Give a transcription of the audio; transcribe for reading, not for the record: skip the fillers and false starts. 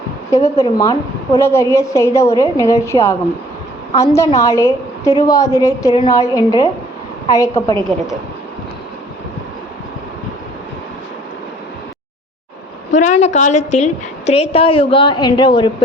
சிவபெருமான் உலகறிய செய்த ஒரு நிகழ்ச்சி ஆகும். அந்த நாளே திருவாதிரை திருநாள் என்று அழைக்கப்படுகிறது. புராண காலத்தில் திரேதாயுகா என்ற ஒரு